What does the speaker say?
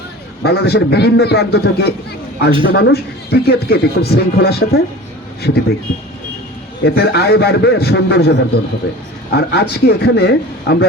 বাংলাদেশের বিভিন্ন প্রান্ত থেকে আসবে মানুষ, টিকিট কেটে খুব শৃঙ্খলার সাথে সেটি দেখবে। এতে আয় বাড়বে, এর সৌন্দর্য বর্ধন হবে। আর আজকে এখানে আমরা।